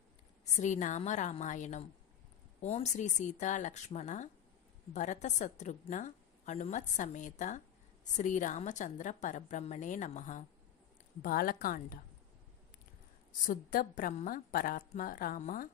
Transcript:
శ్రీనామ రామాయణం. ఓం శ్రీ సీతా లక్ష్మణ భరత శత్రుఘ్న హనుమత్ సమేత శ్రీరామచంద్ర పరబ్రహ్మణే నమః. బాలకాండ. శుద్ధ బ్రహ్మ పరాత్మ రామ.